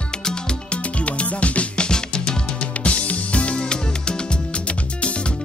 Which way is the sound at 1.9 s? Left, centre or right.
Centre.